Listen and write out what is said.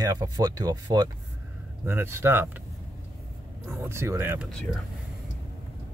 Half a foot to a foot. Then it stopped. Let's see what happens here.